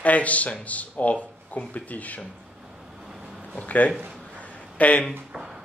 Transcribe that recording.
Essence of competition. Okay? And